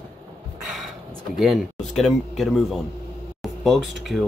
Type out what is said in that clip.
Let's begin. Let's get a move on. Bugs to kill.